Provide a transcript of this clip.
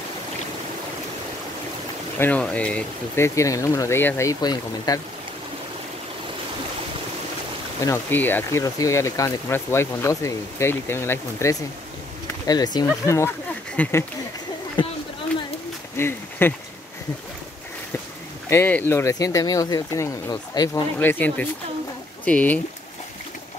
Bueno, si ustedes quieren el número de ellas ahí pueden comentar. Bueno, aquí Rocío ya le acaban de comprar su iPhone 12 y Kaylee también el iPhone 13. El recién. Lo reciente, amigos, ellos tienen los iPhone recientes. Sí.